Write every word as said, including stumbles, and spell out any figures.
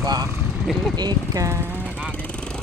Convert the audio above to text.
Eka.